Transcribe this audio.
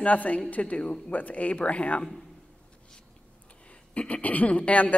Nothing to do with Abraham. And